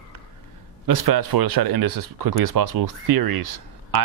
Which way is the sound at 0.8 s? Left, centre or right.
Right.